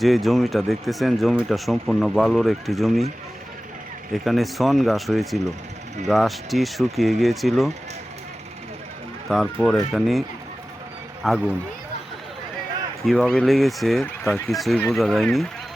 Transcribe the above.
যে জমিটা দেখতেছেন, জমিটা সম্পূর্ণ বালুর একটি জমি। এখানে সন ঘাস হয়েছিল, ঘাসটি শুকিয়ে গিয়েছিল। তারপর এখানে আগুন কিভাবে লেগেছে তা কিছুই বোঝা যায়নি।